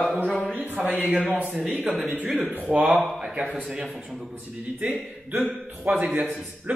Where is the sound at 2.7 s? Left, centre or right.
Right.